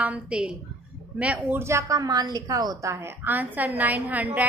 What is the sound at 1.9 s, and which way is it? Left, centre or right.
A woman's voice, right.